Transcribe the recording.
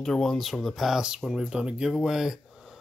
Older ones from the past when we've done a giveaway.